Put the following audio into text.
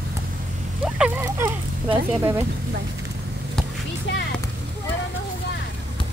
Gracias, bebé. Bye. Bichas, ¿puedo no jugar?